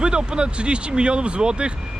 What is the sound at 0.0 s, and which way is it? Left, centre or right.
Speech, right.